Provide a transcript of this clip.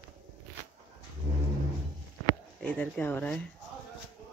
इधर क्या हो रहा है?